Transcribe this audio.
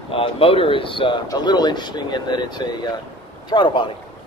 The motor is a little interesting in that it's a throttle body.